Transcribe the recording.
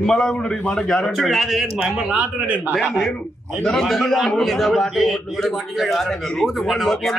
నిమ్మలా కూడా ఈ మాట గ్యారంటీ. నేను అందరం.